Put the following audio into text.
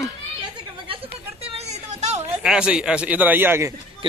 कैसे पकड़ते हैं ये तो बताओ। ऐसे ही ऐसे, इधर आइए आगे।